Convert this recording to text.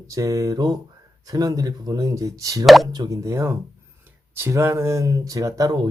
번째로 설명드릴 부분은 이제 질환 쪽인데요. 질환은 제가 따로